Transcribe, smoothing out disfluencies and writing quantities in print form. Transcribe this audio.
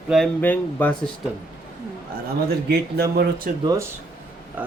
Prime bank bus stand. আর আমাদের gate number হচ্ছে 10।